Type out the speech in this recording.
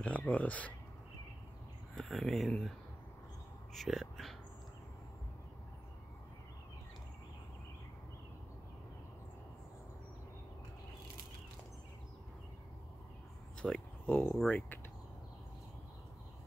Top of us. I mean, shit. It's like full raked.